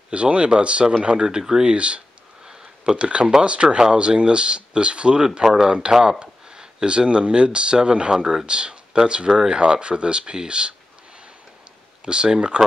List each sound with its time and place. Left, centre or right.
0.1 s speech: right
1.2 s speech: right
1.6 s speech: right
12.0 s speech: right